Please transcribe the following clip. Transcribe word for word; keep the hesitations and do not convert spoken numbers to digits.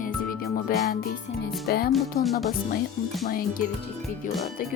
Videomu beğendiyseniz beğen butonuna basmayı unutmayın. Gelecek videolarda